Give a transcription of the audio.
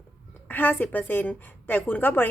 50%แต่คุณก็บริ